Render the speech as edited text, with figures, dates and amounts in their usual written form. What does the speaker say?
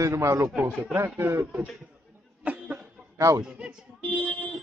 Nu mai au loc pe unde să treacă. Ia uite.